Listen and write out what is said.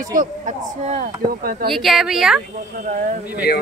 इसको अच्छा, ये क्या है भैया?